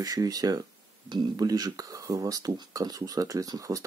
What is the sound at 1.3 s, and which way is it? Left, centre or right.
Speech, right.